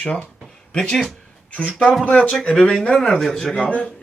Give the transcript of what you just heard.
Ya. Peki çocuklar burada yatacak, ebeveynler nerede yatacak abi?